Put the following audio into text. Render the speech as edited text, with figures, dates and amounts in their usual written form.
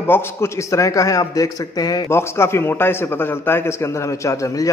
Box कुछ इस तरह का है, आप देख सकते हैं। बॉक्स काफी मोटा है, इससे पता चलता है कि इसके अंदर हमें चार्जर मिल जाता।